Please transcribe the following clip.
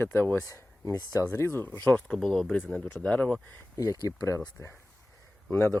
Це ось місця зрізу, жорстко було обрізане дуже дерево і які прирости. Не до